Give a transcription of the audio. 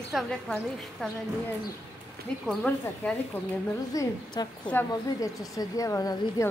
Nisam rekla ništa, meni nije niko mrzak, ja nikom ne mrzim. Tako. Samo vidjet će se djelo na vidjelo.